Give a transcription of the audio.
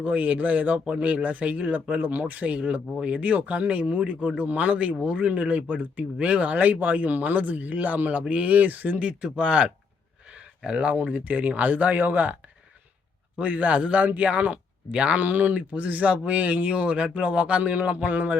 இல்லை ஏதோ பண்ணு, இல்லை சைக்கிளில் போ, இல்லை மோட்டர் சைக்கிளில் போ, எதையோ கண்ணை மூடிக்கொண்டு மனதை ஒரு நிலைப்படுத்தி அலைபாயும் மனது இல்லாமல் அப்படியே சிந்தித்து பார், எல்லாம் உனக்கு தெரியும். அதுதான் யோகா, புரியுதா? அதுதான் தியானம். தியானம்னு நீ புதுசாக போய் எங்கேயும் ஒரு இடத்துல உக்காந்துக்கின்னுலாம் பண்ணல.